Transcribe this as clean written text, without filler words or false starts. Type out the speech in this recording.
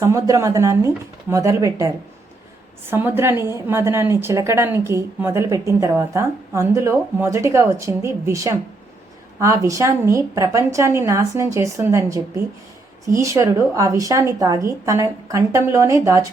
సముద్ర మథనాన్ని మొదలుపెట్టారు. సముద్రాన్ని మథనాన్ని చిలకడానికి మొదలుపెట్టిన తర్వాత అందులో మొదటిగా వచ్చింది విషం. ఆ విషాన్ని ప్రపంచాన్ని నాశనం చేస్తుందని చెప్పి ఈశ్వరుడు ఆ విషాన్ని తాగి తన కంఠంలోనే దాచు.